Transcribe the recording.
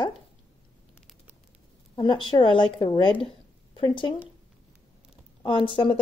I'm not sure I like the red printing on some of